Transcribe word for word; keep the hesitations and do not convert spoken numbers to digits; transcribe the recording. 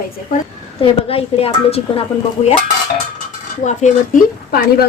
परत. तर हे बघा, इकडे आपलं चिकन आपण बघूया. वाफेवरती पाणी बघा.